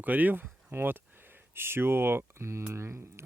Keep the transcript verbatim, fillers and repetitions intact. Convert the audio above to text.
Корів, от, що м,